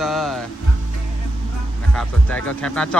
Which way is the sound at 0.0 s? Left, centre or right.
Centre.